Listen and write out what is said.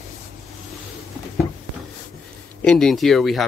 In the interior we have